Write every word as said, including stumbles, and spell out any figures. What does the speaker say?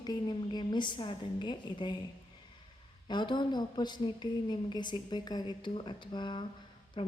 ನಿಮಗೆ ಮಿಸ್ ಆದಂಗೆ ಇದೆ. ಯಾವುದೋ ಒಂದು ಆಪರ್ಚುನಿಟಿ ನಿಮಗೆ ಸಿಗಬೇಕಾಗಿತ್ತು ಅಥವಾ.